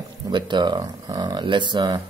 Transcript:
with less.